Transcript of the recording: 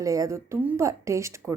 ಅದು ತುಂಬ ಟೇಸ್ಟ್.